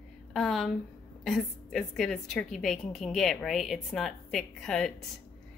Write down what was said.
As good as turkey bacon can get, right? It's not thick cut.